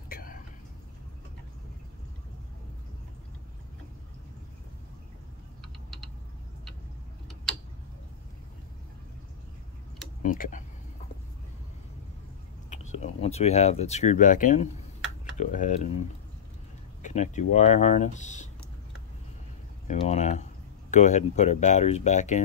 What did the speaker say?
Okay. So once we have that screwed back in, just go ahead and connect your wire harness. And we want to go ahead and put our batteries back in.